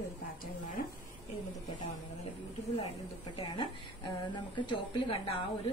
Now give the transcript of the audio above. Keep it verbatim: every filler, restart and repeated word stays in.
ഒരു പാറ്റേണിലാണ് ഇതിന് ദുപ്പട്ട വന്നത്. നല്ല ബ്യൂട്ടിഫുൾ ആയിട്ടുള്ള ദുപ്പട്ടയാണ്. നമുക്ക് ടോപ്പിൽ കണ്ട ആ ഒരു.